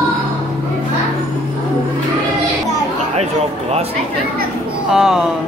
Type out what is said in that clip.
The eyes are all glossy. Oh.